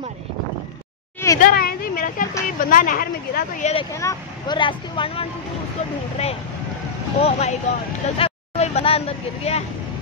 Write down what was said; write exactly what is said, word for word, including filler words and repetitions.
हमारे। इधर आए थे, मेरा ख्याल कोई बंदा नहर में गिरा, तो ये देखे ना वो rescue one one two two उसको ढूंढ रहे हैं। ओ my God, लगता है कोई बंदा अंदर गिर गया है।